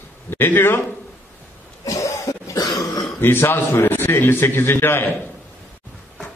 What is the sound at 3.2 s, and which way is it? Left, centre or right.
A man's voice, left.